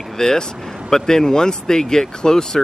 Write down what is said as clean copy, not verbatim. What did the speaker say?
This, but then once they get closer